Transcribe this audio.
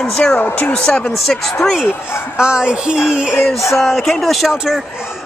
02763. He came to the shelter.